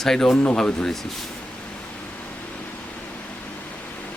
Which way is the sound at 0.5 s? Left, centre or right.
Centre.